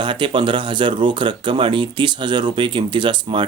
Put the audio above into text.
10 ते 15 हजार रोख रक्कम आणि 30,000 रुपये किमतीचा स्मार्ट.